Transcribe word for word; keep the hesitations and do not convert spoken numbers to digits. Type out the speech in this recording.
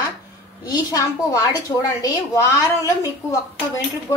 ఈ షాంపూ వాడి చూడండి, వారంలో మీకు ఒక్క వెంట్రుక.